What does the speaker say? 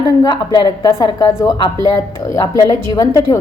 रंग आपल्या रक्तासारखा जो आपल्याला जिवंत ठेवतो.